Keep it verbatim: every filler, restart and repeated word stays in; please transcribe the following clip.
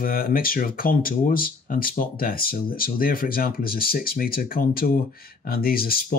A mixture of contours and spot death. So, so there, for example, is a six meter contour, and these are spot.